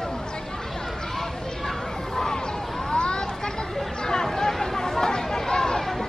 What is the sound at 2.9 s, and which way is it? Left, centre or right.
Children playing, left.